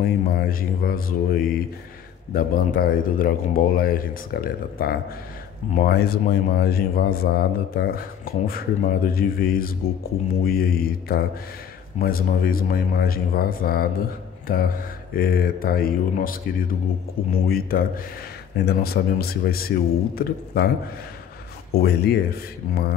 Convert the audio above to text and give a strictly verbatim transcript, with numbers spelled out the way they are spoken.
Imagem vazou aí da Bandai do Dragon Ball Legends, galera, tá? Mais uma imagem vazada, tá? Confirmado de vez Goku Mui aí, tá? Mais uma vez uma imagem vazada, tá? É, tá aí o nosso querido Goku Mui, tá? Ainda não sabemos se vai ser Ultra, tá? Ou L F, mas